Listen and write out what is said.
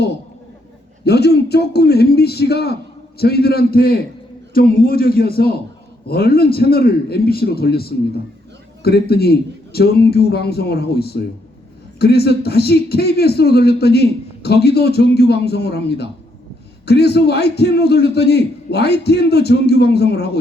요즘 조금 MBC가 저희들한테 좀 우호적이어서 얼른 채널을 MBC로 돌렸습니다. 그랬더니 정규 방송을 하고 있어요. 그래서 다시 KBS로 돌렸더니 거기도 정규 방송을 합니다. 그래서 YTN으로 돌렸더니 YTN도 정규 방송을 하고.